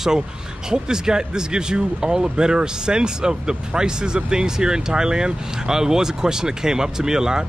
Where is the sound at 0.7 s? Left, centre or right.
Centre.